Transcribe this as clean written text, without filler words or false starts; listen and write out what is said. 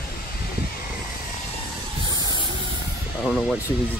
I don't know what she was